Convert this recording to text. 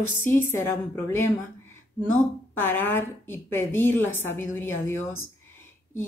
Sí será un problema no parar y pedir la sabiduría a Dios.